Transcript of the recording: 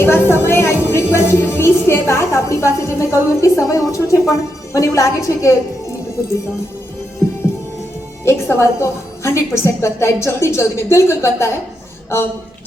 એવા સમયે I would request you to please stay back. આપણી પાસે, જે મેં કહ્યું એમ કે સમય ઓછો છે, પણ મને એવું લાગે છે કે you need to put this on. एक सवाल तो 100% बनता है, जल्दी जल्दी में बिल्कुल बनता है.